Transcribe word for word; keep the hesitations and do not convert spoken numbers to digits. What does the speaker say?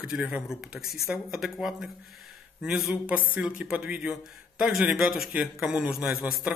Телеграм-группу таксистов адекватных внизу по ссылке под видео. Также, ребятушки, кому нужна из вас страховка,